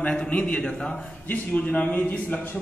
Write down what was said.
महत्व नहीं दिया जाता। जिस योजना में जिस लक्ष्य।